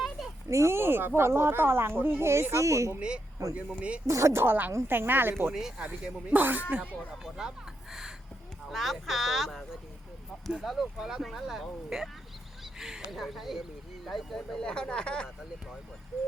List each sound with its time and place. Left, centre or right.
0.4 s speech: right
3.5 s speech: centre
4.0 s speech: right
5.5 s speech: centre; by 6.8 s right
7.4 s speech: centre
8.7 s speech: centre
10.6 s speech: centre